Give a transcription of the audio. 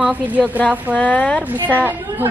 Mau videografer bisa.